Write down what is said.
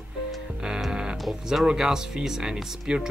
of zero gas fees, and it's peer-to